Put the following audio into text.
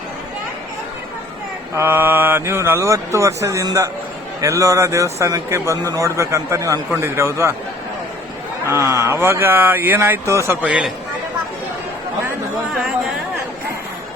ನೀವು 40 ವರ್ಷದಿಂದ ಎಲ್ಲೋರ ದೇವಸ್ಥಾನಕ್ಕೆ ಬಂದು ನೋಡ್ಬೇಕಂತ ನೀವು ಅನ್ಕೊಂಡಿದ್ರಿ, ಹೌದಾ? ಅವಾಗ ಏನಾಯ್ತು ಸ್ವಲ್ಪ ಹೇಳಿ. ನಾನು ಆಗ.